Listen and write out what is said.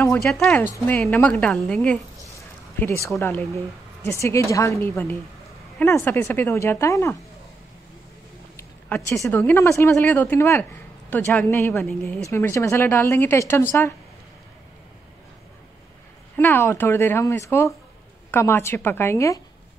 हो जाता है, उसमें नमक डाल देंगे, फिर इसको डालेंगे जिससे कि झाग नहीं बने, है ना। सफ़ेद सफ़ेद हो जाता है ना। अच्छे से धोएंगे ना मसल मसल के 2-3 बार तो झाग नहीं बनेंगे। इसमें मिर्च मसाला डाल देंगे टेस्ट अनुसार, है ना। और थोड़ी देर हम इसको कम आंच पे पकाएंगे।